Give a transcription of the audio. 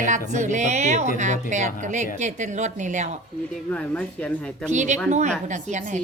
รัดซื้อแล้ว58ก็เลขเจเต้นรถนี่แล้ว มีเด็กน้อยมาเขียนให้แต่ ผีเด็กน้อยพุ่นน่ะเขียนให้